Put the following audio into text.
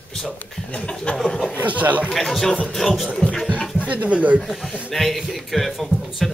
Persoonlijk. Gezellig. Ik krijg er zoveel troost ook weer. Vinden we leuk. Nee, ik vond het ontzettend.